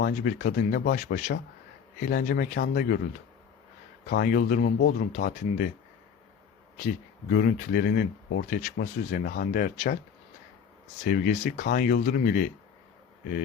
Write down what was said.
Yabancı bir kadın ile baş başa eğlence mekanında görüldü. Kaan Yıldırım'ın Bodrum tatilindeki görüntülerinin ortaya çıkması üzerine Hande Erçel, sevgilisi Kaan Yıldırım ile